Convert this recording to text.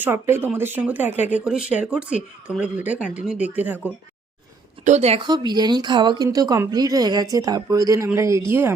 সবটাই তোমাদের সঙ্গে তো একে একে করে শেয়ার করছি, তোমরা ভিডিওটা কন্টিনিউ দেখতে থাকো। তো দেখো বিরিয়ানি খাওয়া কিন্তু কমপ্লিট হয়ে গেছে। তারপরে দিন আমরা রেডি হয়ে।